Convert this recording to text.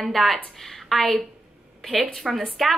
That I picked from the scavenger.